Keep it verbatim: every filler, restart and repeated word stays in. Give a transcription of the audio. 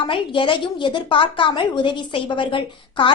எதையும் எதிர்பார்க்காமல் உதவி செய்பவர்கள்.